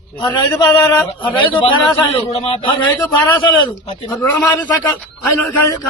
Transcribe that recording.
ఆ రైతు భరోసా లేదు, ఆ రైతు భరోసా లేదు. రుణమాఫీ ఆయన.